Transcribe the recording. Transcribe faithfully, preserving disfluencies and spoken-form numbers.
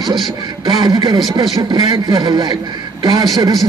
Jesus. God, you got a special plan for her life. God said this is